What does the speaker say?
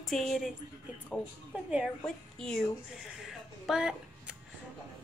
Did it. It's over there with you. But